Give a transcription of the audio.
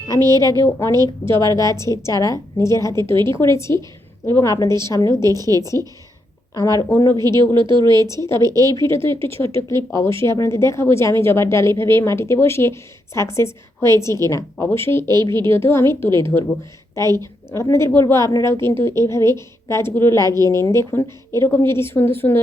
আমি এর আগেও অনেক জবার গাছের চারা নিজের হাতে তৈরি করেছি এবং আপনাদের সামনেও দেখিয়েছি, আমার অন্য ভিডিওগুলোতেও রয়েছে। তবে এই ভিডিওতেও একটু ছোট্ট ক্লিপ অবশ্যই আপনাদের দেখাবো যে আমি জবার ডাল এইভাবে মাটিতে বসিয়ে সাকসেস হয়েছি কিনা, অবশ্যই এই ভিডিওতেও আমি তুলে ধরবো। তাই আপনাদের বলবো আপনারাও কিন্তু এইভাবে গাছগুলো লাগিয়ে নিন। দেখুন এরকম যদি সুন্দর সুন্দর।